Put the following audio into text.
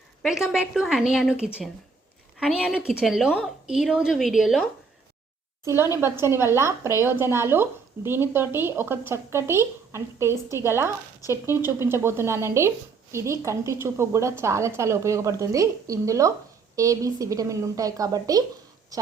Welcome back to Honey Anu kitchen. Honey Anu కిచెన్లో ఈరోజు వీడియోలో సిలోని బచ్చని వల్ల ప్రయోజనాలు, దీనితోటి ఒక చక్కటి అండ్ టేస్టీ గల చట్నీని చూపించబోతున్నానండి. ఇది కంటి చూపు కూడా చాలా చాలా ఉపయోగపడుతుంది. ఇందులో ABC విటమిన్లు ఉంటాయి కాబట్టి.